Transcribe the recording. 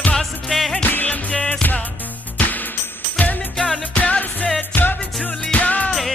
वास्ते है नीलम जैसा। प्रेमिका ने प्यार से जो भी छू लिया।